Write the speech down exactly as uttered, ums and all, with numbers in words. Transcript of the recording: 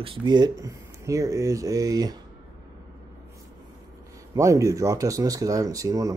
Looks to be it. Here is a, I might even do a drop test on this because I haven't seen one. I'm